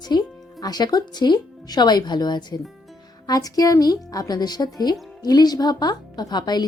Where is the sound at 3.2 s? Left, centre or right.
Left.